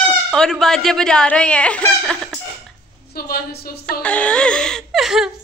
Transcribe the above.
और बाजे बजा रहे हैं। सुबह से सुस्त हो गए।